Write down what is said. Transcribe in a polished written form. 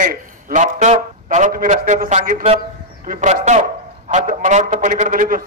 लाभतं. दादा, तुम्ही रस्त्याचं सांगितलं, तुम्ही प्रस्ताव हा मला वाटतं पलीकडे दलित.